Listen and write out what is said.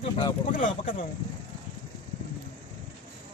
பக்கத்தில் வாங்க, பக்கத்தில் வாங்க.